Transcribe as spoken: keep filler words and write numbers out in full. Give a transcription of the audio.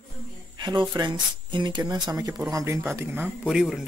Hello friends, இன்றைக்கி என்ன சமைக்க போகிறோம் அப்படின்னு பார்த்தீங்கன்னா பொரி உருண்டை.